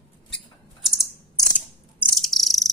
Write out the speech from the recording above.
(no speech)